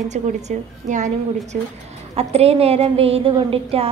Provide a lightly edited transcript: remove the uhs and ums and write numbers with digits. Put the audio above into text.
കുടിച്ചു, ഞാനും കുടിച്ചു. അത്രയും നേരം വെയിൽ കൊണ്ടിട്ട്.